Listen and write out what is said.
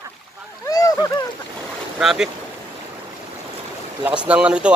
Grabe. Lakas ng ano ito.